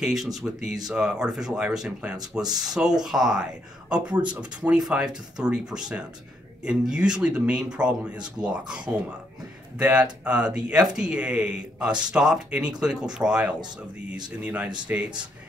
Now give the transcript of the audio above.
With these artificial iris implants was so high, upwards of 25 to 30%, and usually the main problem is glaucoma, that the FDA stopped any clinical trials of these in the United States.